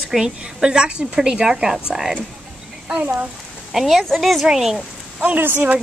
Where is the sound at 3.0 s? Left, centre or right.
Right.